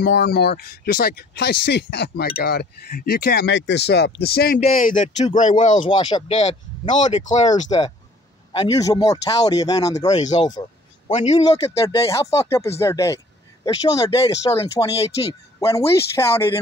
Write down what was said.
More and more. Just like I see, oh my God, you can't make this up. The same day that two gray whales wash up dead, NOAA declares the unusual mortality event on the grays over. When you look at their date, how fucked up is their date? They're showing their data started in 2018. When we counted in